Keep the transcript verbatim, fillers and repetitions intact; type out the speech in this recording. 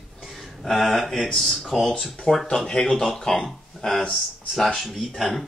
Uh, it's called support dot hegel dot com uh, slash v ten.